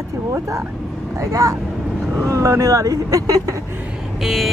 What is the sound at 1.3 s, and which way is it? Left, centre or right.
Speech, right.